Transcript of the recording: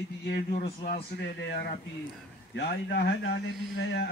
Evliyoruz vasıl eyle ya Rabbi. Ya İlahel Alemin ve ya.